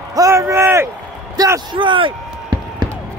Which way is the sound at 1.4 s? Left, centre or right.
Right.